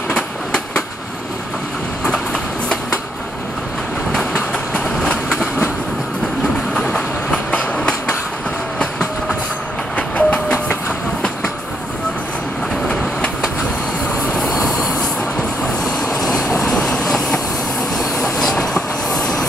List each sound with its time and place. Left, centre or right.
0.1 s train: centre
4.1 s train: centre
6.7 s train: centre
9.9 s train: centre
12.8 s train: centre
14.3 s vehicle: centre
17.9 s train: centre